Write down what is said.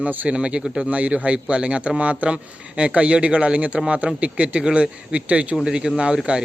സിനിമയ്ക്ക് കിട്ടുന്ന ഈ ഒരു ഹൈപ്പ്, അല്ലെങ്കിൽ അത്രമാത്രം കയ്യടികൾ, അല്ലെങ്കിൽ അത്രമാത്രം ടിക്കറ്റുകൾ വിറ്റഴിച്ചുകൊണ്ടിരിക്കുന്ന ആ ഒരു കാര്യം.